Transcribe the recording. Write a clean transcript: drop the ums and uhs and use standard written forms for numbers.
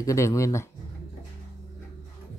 Cứ để nguyên này.